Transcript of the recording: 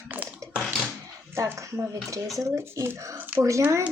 Так, ми відрізали і погляньте.